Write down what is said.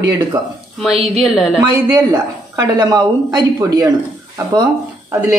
എടുക്കാം. മൈദയല്ല, മൈദയല്ല, കടലമാവും അരിപ്പൊടിയാണ്. അപ്പോൾ അതിലേക്ക്.